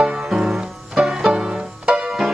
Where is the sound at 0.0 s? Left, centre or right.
Centre.